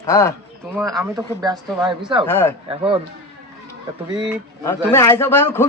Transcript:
হ্যাঁ। তোমার আমি তো খুব ব্যস্ত ভাই, বুঝছো? হ্যাঁ। এখন তা তুমি তুমি আইছো ভাই, আমি খুব।